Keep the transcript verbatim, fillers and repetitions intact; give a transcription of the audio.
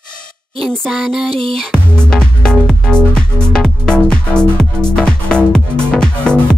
Insanity.